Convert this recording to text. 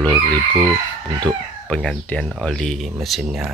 untuk penggantian oli mesinnya.